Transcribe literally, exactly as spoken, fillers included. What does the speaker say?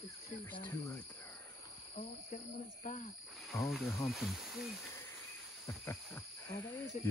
There's two, There's two right there. Oh, it's getting on its back. Oh, they're humping. Are they? Is it?